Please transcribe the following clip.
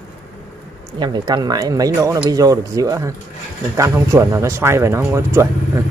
Em phải căn mãi mấy lỗ nó mới vô được giữa ha. Mình căn không chuẩn là nó xoay và nó không có chuẩn.